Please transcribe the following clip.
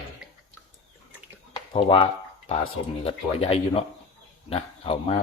เพราะว่าปลาส้มนี่ก็ตัวใหญ่อยู่เนาะ นะ เอามา